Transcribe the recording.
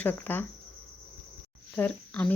शकता. तर आम्ही.